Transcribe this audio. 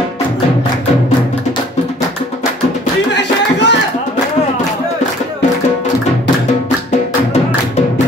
جیوے شیخ۔